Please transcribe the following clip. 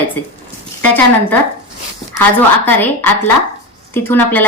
त्याच्यानंतर हा जो आकार आहे आतला, तिथून आपल्याला.